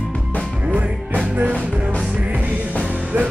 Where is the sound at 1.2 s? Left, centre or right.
Right.